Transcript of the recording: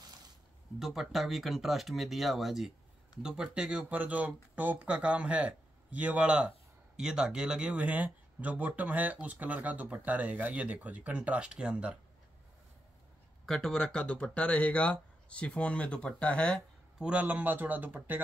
दुपट्टा भी कंट्रास्ट में दिया हुआ है जी। दुपट्टे के ऊपर जो टॉप का काम है ये वाला, ये धागे लगे हुए हैं, जो बॉटम है उस कलर का दुपट्टा रहेगा। ये देखो जी कंट्रास्ट के अंदर कटवर्क का दुपट्टा रहेगा, शिफॉन में दुपट्टा है, पूरा लंबा चौड़ा दुपट्टे का।